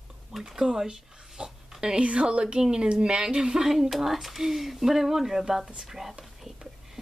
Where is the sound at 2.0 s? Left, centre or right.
Right.